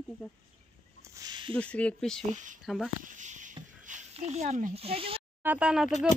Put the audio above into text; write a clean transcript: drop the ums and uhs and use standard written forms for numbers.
दुसरी एक पिशवी थांबा. आता.